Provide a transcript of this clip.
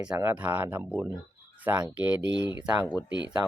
สังฆทานทำบุญ สร้างเจดีย์สร้างกุฏิสร้าง